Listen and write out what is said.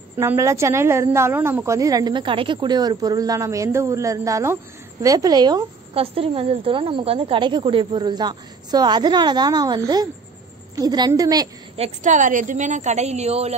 நம்மளாம் சென்னையில் இருந்தாலும் நமக்கு வந்து இது ரெண்டுமே கிடைக்கக்கூடிய ஒரு பொருள் தான். நம்ம எந்த ஊரில் இருந்தாலும் வேப்பிலையும் கஸ்தூரி மஞ்சள் தூளும் நமக்கு வந்து கிடைக்கக்கூடிய பொருள் தான். ஸோ அதனால தான் நான் வந்து இது ரெண்டுமே எக்ஸ்ட்ரா வேறு எதுவுமே நான் கடையிலையோ இல்லை.